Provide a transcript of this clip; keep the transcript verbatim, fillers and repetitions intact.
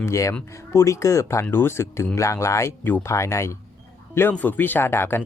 แย้ม ผู้ลิเกอร์พลันรู้สึกถึงลางร้ายอยู่ภายใน เริ่มฝึกวิชาดาบกัน